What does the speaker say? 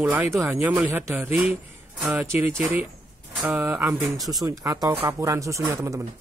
Mulai itu hanya melihat dari ciri-ciri ambing susu atau kapuran susunya teman-teman.